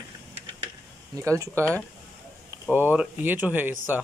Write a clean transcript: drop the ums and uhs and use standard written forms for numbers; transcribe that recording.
निकल चुका है और ये जो है हिस्सा।